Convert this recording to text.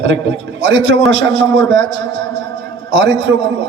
Aritra 59 নম্বর batch, Aritra মণ্ডল।